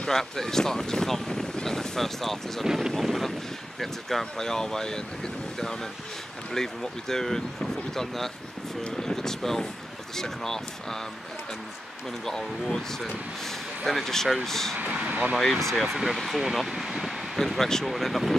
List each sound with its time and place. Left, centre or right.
0.1 s speech: centre
2.6 s speech: centre
12.3 s speech: centre
15.8 s speech: centre
17.4 s a sound: centre
17.8 s speech: centre